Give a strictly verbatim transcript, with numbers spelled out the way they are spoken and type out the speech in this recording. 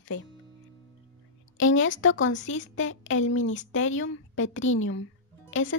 Fe. En esto consiste el Ministerium Petrinum. Ese.